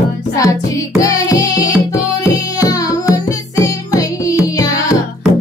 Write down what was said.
साची कहे तोरे आवन से मैया।